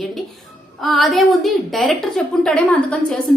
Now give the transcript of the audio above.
అదేముంది, director చెప్పుంటాడేమో అందుకని చేసి.